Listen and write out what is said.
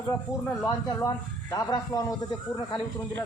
सगळं पूर्ण लॉनच्या lawn, 10 brass lawn होतं, ते पूर्ण खाली उतरून दिलं.